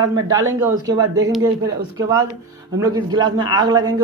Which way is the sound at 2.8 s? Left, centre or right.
Centre.